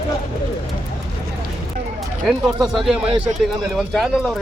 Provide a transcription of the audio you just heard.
8 ವರ್ಷ ಸಜೆ ಮಹೇಶ್ ಶೆಟ್ಟಿಗೆ ಅಂದೇಳಿ ಒಂದು ಚಾನಲ್ ಅವ್ರು.